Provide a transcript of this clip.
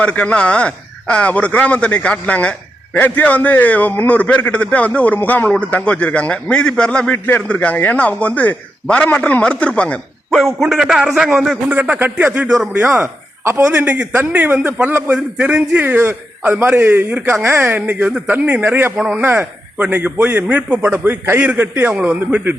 இருக்குன்னா ஒரு கிராமத்தை நீ காட்டினாங்க. நேற்றையே வந்து 300 பேர் கிட்டத்தட்ட வந்து ஒரு முகாமில் கொண்டு தங்க வச்சிருக்காங்க. மீதி பேர்லாம் வீட்டிலே இருந்திருக்காங்க. ஏன்னா அவங்க வந்து வரமாட்டேன்னு மறுத்திருப்பாங்க. இப்போ குண்டு கட்டா அரசாங்கம் வந்து குண்டு கட்டா கட்டியா தூக்கிட்டு வர முடியும். அப்போ வந்து இன்னைக்கு தண்ணி வந்து பள்ள பகுதின்னு தெரிஞ்சு அது மாதிரி இருக்காங்க. இன்னைக்கு வந்து தண்ணி நிறைய போனோடனே இப்போ இன்னைக்கு போய் மீட்பு பட போய் கயிறு கட்டி அவங்கள வந்து மீட்டு.